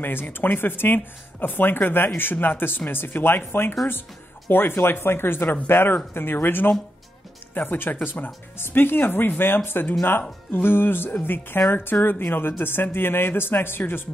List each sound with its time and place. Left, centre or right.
0.0 s speech: left